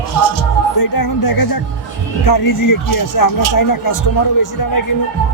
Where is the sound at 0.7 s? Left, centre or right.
Left.